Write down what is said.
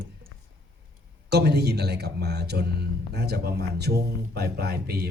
ก็ไม่ได้ยินอะไรกลับมาจนน่าจะประมาณช่วงปลายปลายปี